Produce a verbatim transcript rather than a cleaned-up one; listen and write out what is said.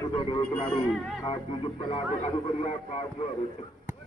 खिलाड़ी आज की तलाश काफी बढ़िया पास।